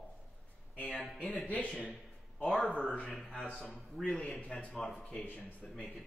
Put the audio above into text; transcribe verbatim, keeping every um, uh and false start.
And in addition, our version has some really intense modifications that make it